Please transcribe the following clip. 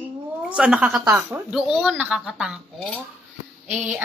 Saan nakakatakot? Doon, nakakatakot. Eh,